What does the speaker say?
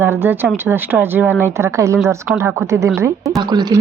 ಅರ್ಧ ಚಮಚದಷ್ಟು ಅಜೀವನ್ನ ಈ ಥರ ಕೈಲಿಂದ ಒರೆಸ್ಕೊಂಡು ಹಾಕೋತಿದ್ದೀನಿ ರೀ. ಹಾಕೊಳತ್ತೀನಿ.